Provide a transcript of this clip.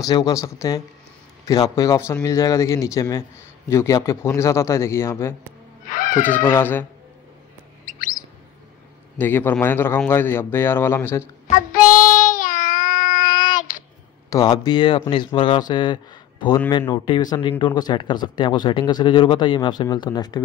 Save कर सकते हैं। फिर आपको एक ऑप्शन मिल जाएगा देखिए नीचे में, जो कि आपके फ़ोन के साथ आता है। देखिए यहाँ पे कुछ इस प्रकार से देखिए, परमानेंट रखा हूँ गाइस अब्बे यार वाला मैसेज। अबे यार। तो आप भी ये अपने इस प्रकार से फ़ोन में नोटिफिकेशन रिंगटोन को सेट कर सकते हैं। आपको सेटिंग का जरूर बताइए। मैं आपसे मिलता हूँ नेक्स्ट।